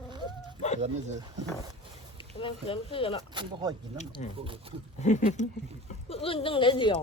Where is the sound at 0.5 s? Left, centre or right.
Centre.